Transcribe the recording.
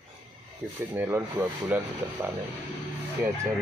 Bibit melon 2 bulan sudah panen. Diajari.